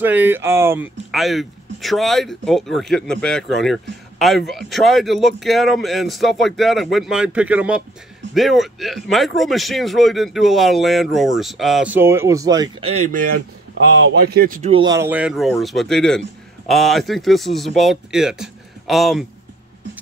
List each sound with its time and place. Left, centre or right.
0.0 s speech: centre
12.9 s speech: right
14.7 s speech: centre